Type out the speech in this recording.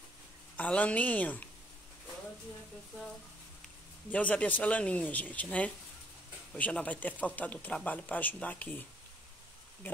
A Laninha. Bom dia, pessoal. Deus abençoe a Laninha, gente, né? Hoje ela vai ter faltado o trabalho para ajudar aqui.